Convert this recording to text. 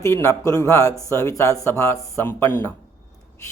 नागपूर विभाग सहविचार सभा संपन्न.